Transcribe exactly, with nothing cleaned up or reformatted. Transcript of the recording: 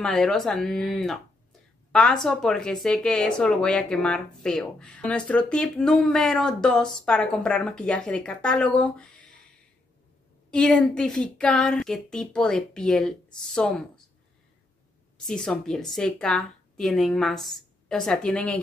Maderosa, no. Paso porque sé que eso lo voy a quemar feo. Nuestro tip número dos para comprar maquillaje de catálogo: identificar qué tipo de piel somos. Si son piel seca, tienen más, o sea, tienen en